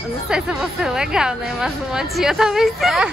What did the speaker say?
Eu não sei se eu vou ser legal, né? Mas uma tia talvez seja.